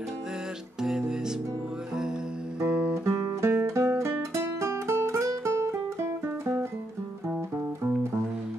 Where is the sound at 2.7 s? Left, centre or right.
Right.